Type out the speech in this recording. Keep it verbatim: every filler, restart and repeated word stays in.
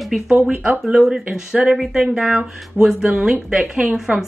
Before we uploaded and shut everything down was the link that came from.